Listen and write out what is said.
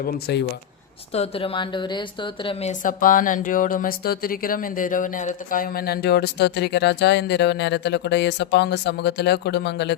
ஜெபம் செய்வார். ஸ்தோத்திரம் ஆண்டவரே, ஸ்தோத்திரம் ஏசப்பா. நன்றியோடு உம்மை ஸ்தோத்திரிக்கிறோம். இந்த இரவு நேரத்துக்காய் உம்மை நன்றியோடு ஸ்தோத்திரிக்கிற ராஜா. இந்த இரவு நேரத்தில் கூட ஏசப்பா உங்க சமூகத்தில் குடும்பங்களுக்கு.